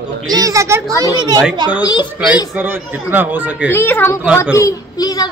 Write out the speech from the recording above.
Please अगर कोई भी लाइक करो, सब्सक्राइब करो, जितना हो सके प्लीज हम बहुत ही प्लीज।